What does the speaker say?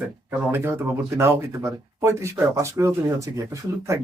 কারণ অনেকে হয়তো বা ভর্তি নাও হইতে পারে। 35 পায় পাশ করেও তুমি হচ্ছে কি একটা সুযোগ থাকবে।